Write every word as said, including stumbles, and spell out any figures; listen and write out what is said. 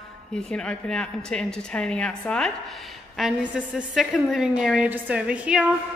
You can open out into entertaining outside. And this is the second living area just over here.